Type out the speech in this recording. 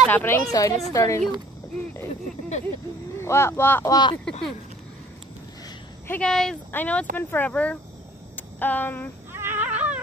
Happening, so I just started. What? Hey guys, I know it's been forever.